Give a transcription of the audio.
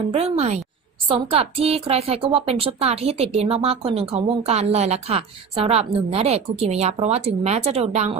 เรื่องใหม่ สมกับที่ใครๆก็ว่าเป็นซุปตาที่ติดดินมากๆคนหนึ่งของวงการเลยล่ะค่ะสำหรับหนุ่มณเดชน์ คูกิมิยะเพราะว่าถึงแม้จะโด่งดัง